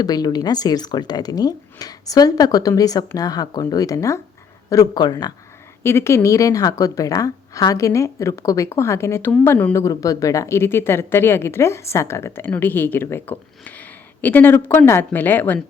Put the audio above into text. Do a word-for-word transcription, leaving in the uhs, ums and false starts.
ಬೆಳ್ಳುಳ್ಳಿನ ಸೇರಿಸ್ಕೊಳ್ತಾ ಇದ್ದೀನಿ. ಸ್ವಲ್ಪ ಕೊತ್ತಂಬರಿ ಸೊಪ್ಪನ್ನ ಹಾಕ್ಕೊಂಡು ಇದನ್ನು ರುಬ್ಕೊಳ್ಳೋಣ. ಇದಕ್ಕೆ ನೀರೇನು ಹಾಕೋದು ಬೇಡ, ಹಾಗೆಯೇ ರುಬ್ಕೋಬೇಕು. ಹಾಗೆಯೇ ತುಂಬ ನುಣ್ಣಗೆ ರುಬ್ಬೋದು ಬೇಡ, ಈ ರೀತಿ ತರ್ತರಿಯಾಗಿದ್ದರೆ ಸಾಕಾಗುತ್ತೆ. ನೋಡಿ, ಹೇಗಿರಬೇಕು. ಇದನ್ನು ರುಬ್ಕೊಂಡಾದಮೇಲೆ ಒಂದು.